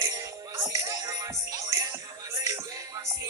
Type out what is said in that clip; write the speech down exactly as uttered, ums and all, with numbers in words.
Watch me nae nae. Now watch me.